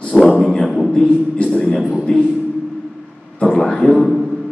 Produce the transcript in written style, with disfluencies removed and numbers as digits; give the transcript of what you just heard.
Suaminya putih, istrinya putih, terlahir.